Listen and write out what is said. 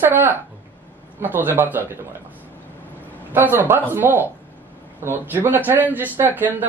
たら、まあ当然罰は受けてもらいます。ただその罰も、その自分がチャレンジしたけん玉。